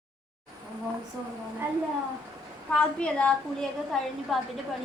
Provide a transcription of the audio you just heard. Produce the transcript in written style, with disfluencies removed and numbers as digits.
അല്ല, പാപ്പി അതാ കുളിയൊക്കെ കഴിഞ്ഞ് പാപ്പിന്റെ പണി.